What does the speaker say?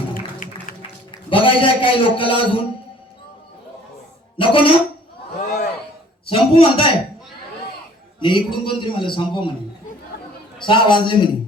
बघायचं आहे काय लोकाला अजून? नको ना? संपू म्हणताय? नाही, इकडून कोणतरी मला संपव म्हणे, 6 वाजले म्हणे.